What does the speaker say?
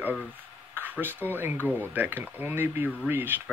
Of crystal and gold that can only be reached by.